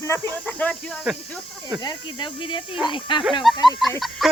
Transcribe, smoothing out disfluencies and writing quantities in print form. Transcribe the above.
નથી ઉતારવા જેવા વિડીયો. એ ઘર કી દબી દેતી નહીં આમ કરી કરી.